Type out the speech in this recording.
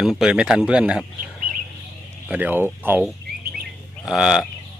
มันเปิดไม่ทันเพื่อนนะครับ ก็เดี๋ยวเอา